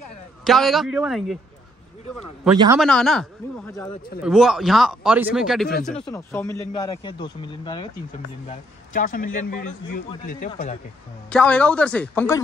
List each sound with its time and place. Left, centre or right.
0.4 s speech: centre
2.5 s a man's voice: centre
2.8 s speech: centre
8.5 s speech: left
11.2 s speech: centre